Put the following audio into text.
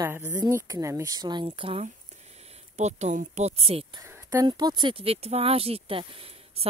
Vznikne myšlenka, potom pocit. Ten pocit vytváříte.